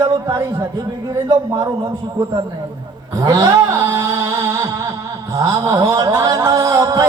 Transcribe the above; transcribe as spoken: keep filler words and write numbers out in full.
તારી સધી ભેગી રહી તો મારું નામ શીખોતર નહીં. ભાવ હોનાનો.